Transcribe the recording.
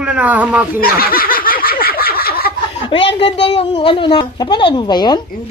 Na nahahamakin lahat. Uy, ang ganda yung ano na. Napanood mo ba yun? Hindi.